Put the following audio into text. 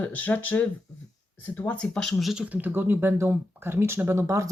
Rzeczy, sytuacje w waszym życiu w tym tygodniu będą karmiczne, będą bardzo